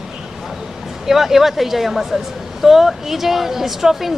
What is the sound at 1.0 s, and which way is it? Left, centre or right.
A woman's voice, centre.